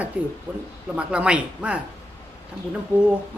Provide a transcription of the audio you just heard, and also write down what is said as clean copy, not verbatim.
ซื้อผลหมากรากไม้มาทำบุญนำปู่